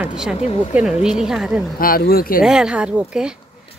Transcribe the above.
Shanti working really hard, you know. Hard working. Real hard work, eh?